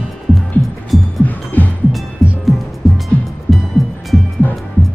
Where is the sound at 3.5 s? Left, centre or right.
Centre.